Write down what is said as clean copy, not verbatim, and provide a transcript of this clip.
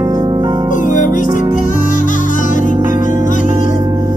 Where is the God in your life?